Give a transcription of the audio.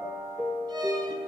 (no speech)